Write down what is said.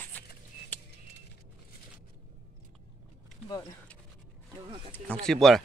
Bora. Vamos embora.